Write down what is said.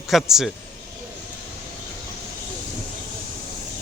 খাচ্ছে।